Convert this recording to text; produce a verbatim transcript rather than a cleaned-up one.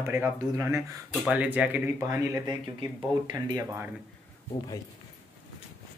पड़ेगा अब दूध लाने। तो पहले जैकेट भी पहन ही लेते हैं क्योंकि बहुत ठंडी है बाहर में। ओ भाई।